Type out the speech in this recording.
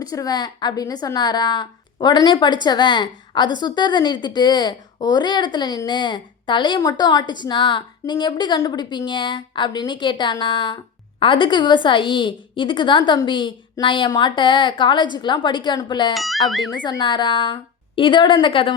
கண்டுபிடிச்சிருவேன் அப்படின்னு சொன்னாராம். உடனே படித்தவன் அது சுற்றுறதை நிறுத்திட்டு ஒரே இடத்துல நின்று தலையை மட்டும் ஆட்டுச்சுன்னா நீங்கள் எப்படி கண்டுபிடிப்பீங்க அப்படின்னு கேட்டானா. அதுக்கு விவசாயி, இதுக்கு தான் தம்பி நான் என் மாட்டை காலேஜுக்கெலாம் படிக்க அனுப்பலை அப்படின்னு சொன்னாராம். இதோட இந்த கதை.